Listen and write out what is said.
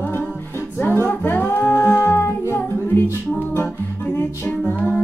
Золотая Бричмулла, где.